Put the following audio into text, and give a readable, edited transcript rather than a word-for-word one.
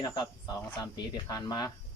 นะครับ 2-3 ปีที่ผ่านมา